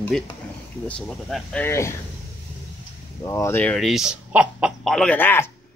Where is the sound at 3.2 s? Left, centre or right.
Centre.